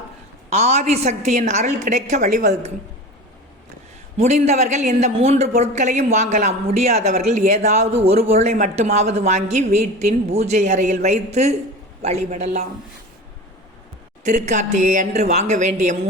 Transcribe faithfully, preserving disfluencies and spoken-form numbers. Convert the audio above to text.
ஆதிசக்தியின் அருள் கிடைக்க வழிவகுக்கும். முடிந்தவர்கள் இந்த மூன்று பொருட்களையும் வாங்கலாம். முடியாதவர்கள் ஏதாவது ஒரு பொருளை மட்டுமாவது வாங்கி வீட்டின் பூஜை அறையில் வைத்து வழிபடலாம். திருக்கார்த்திகை அன்று வாங்க வேண்டிய.